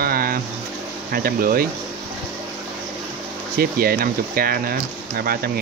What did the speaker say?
250, ship về 50k nữa là 300.000.